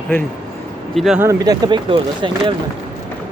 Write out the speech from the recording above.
Hadi. Dila Hanım, bir dakika bekle orada. Sen gelme.